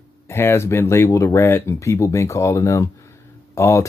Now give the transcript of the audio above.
Has been labeled a rat and people been calling him all